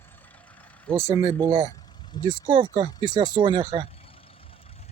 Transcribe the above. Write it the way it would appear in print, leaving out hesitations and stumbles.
Восени була дисковка після соняха.